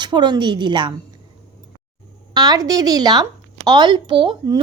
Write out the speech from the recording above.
ফোড়ন দিয়ে দিলাম। আর দিয়ে দিলাম অল্প।